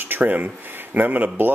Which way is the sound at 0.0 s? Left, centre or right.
Right.